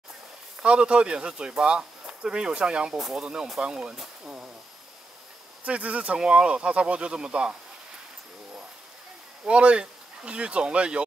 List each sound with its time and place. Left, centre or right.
0.6 s speech: centre
5.7 s speech: right
9.5 s speech: centre